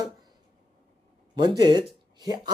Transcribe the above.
म्हणजेच हे.